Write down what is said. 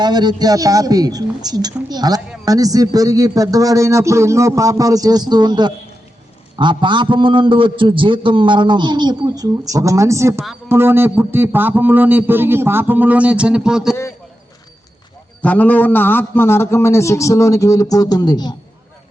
రీత్యా పాపి. అలాగే మనిషి పెరిగి పెద్దవాడైనప్పుడు ఎన్నో పాపాలు చేస్తూ ఉంటారు. ఆ పాపము నుండి వచ్చు జీతం మరణం. ఒక మనిషి పాపములోనే పుట్టి పాపములోనే పెరిగి పాపములోనే చనిపోతే తనలో ఉన్న ఆత్మ నరకమనే శిక్షలోనికి వెళ్ళిపోతుంది.